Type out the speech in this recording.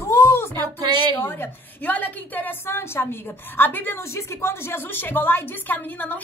Na tua história. E olha que interessante, amiga. A Bíblia nos diz que quando Jesus chegou lá e diz que a menina não